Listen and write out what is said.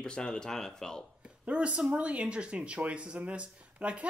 of the time, I felt. There were some really interesting choices in this, but I kept